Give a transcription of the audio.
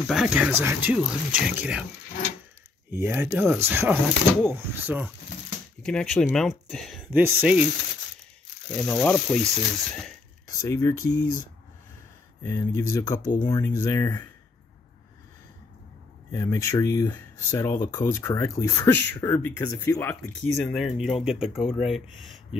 The back has that too. Let me check it out. Yeah, it does. Oh, that's cool. So you can actually mount this safe in a lot of places. Save your keys, and it gives you a couple of warnings there. Yeah, make sure you set all the codes correctly for sure, because if you lock the keys in there and you don't get the code right,